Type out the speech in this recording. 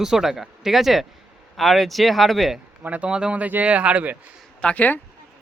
200 টাকা, ঠিক আছে? আর যে হারবে, মানে তোমাদের মধ্যে যে হারবে তাকে।